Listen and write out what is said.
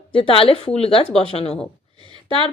যে তাহলে ফুল গাছ বসানো হোক। তার।